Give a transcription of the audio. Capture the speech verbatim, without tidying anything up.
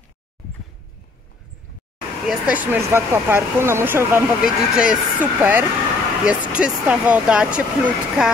Jesteśmy już w akwaparku. No muszę Wam powiedzieć, że jest super. Jest czysta woda, cieplutka.